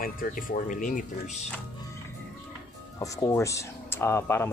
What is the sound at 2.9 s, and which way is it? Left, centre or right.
Speech, centre.